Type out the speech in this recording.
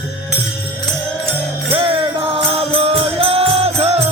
फेडावया.